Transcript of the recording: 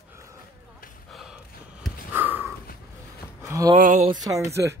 Oh, what time is it?